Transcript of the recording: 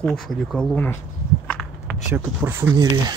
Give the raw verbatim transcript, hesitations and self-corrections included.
Одеколонов, всякой парфюмерии.